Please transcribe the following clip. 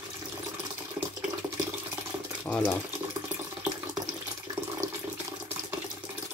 Voilà.